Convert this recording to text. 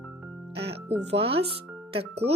У вас також.